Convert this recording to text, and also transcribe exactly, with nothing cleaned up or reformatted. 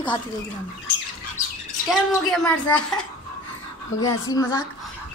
खाती रहेगी। स्कैम हो गया हमारे साथ, हो गया हंसी मजाक।